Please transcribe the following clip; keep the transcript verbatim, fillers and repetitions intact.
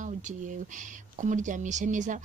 Ugiye kumuryamisha neza.